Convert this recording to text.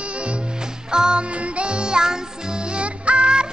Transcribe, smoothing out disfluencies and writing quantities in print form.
Om det han sier er.